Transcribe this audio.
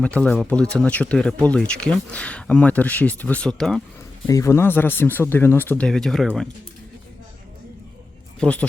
Металева полиця на 4 полички, 1,6 м висота, і вона зараз 799 гривень. Просто.